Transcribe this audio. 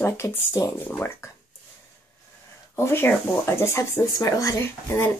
So I could stand and work. Over here, well, I just have some Smartwater, and then